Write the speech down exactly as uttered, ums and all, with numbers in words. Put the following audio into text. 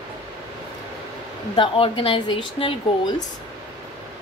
The organizational goals.